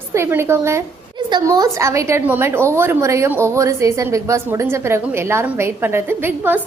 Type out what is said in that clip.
Subscribe பண்ணிக்கோங்க. Is the most awaited moment. ஒவ்வொரு முறையும் ஒவ்வொரு சீசன் பிக் பாஸ் முடிஞ்ச பிறகும் எல்லாரும் வெயிட் பண்றது பிக் பாஸ்.